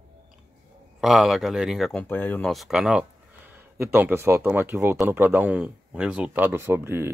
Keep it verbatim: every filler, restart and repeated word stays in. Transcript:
Fala, galerinha que acompanha aí o nosso canal. Então, pessoal, estamos aqui voltando para dar um, um resultado sobre.